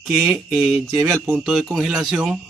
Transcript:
que lleve al punto de congelación.